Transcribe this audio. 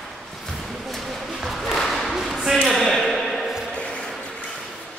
Синій 1.